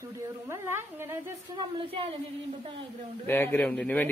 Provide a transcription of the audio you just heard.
Studio room അല്ല, ഇങ്ങനെ just നമ്മൾ ചാലഞ്ച് ചെയ്യുമ്പോ ബാക്ക്ഗ്രൗണ്ടിന് വേണ്ടി.